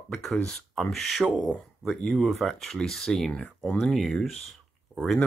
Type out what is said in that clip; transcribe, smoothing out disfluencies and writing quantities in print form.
Because I'm sure that you have actually seen on the news or in the